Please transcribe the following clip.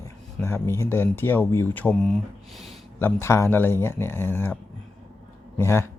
นะครับ มีให้เดินเที่ยววิวชม ลำธารอะไรอย่างเงี้ยเนี่ยนะครับ นี่ฮะ